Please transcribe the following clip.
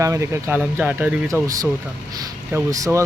काय माहिती का, काल आमच्या आटादेवीचा उत्सव होता. त्या उत्सवात.